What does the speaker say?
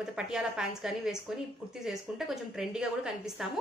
Patiala pants కానీ వేసుకొని కుర్తీస్ వేసుకుంటే కొంచెం ట్రెండీగా కూడా కనిపిస్తాము.